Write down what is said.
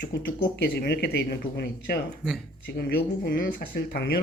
조금 두껍게 지금 이렇게 돼 있는 부분이 있죠? 네. 지금 이 부분은 사실 당뇨.